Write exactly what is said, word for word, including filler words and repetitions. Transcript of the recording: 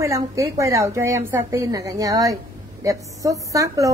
mươi lăm ki lô gam quay đầu cho em satin nè cả nhà ơi. Đẹp xuất sắc luôn.